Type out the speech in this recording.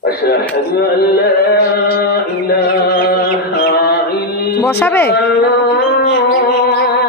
বসাবে?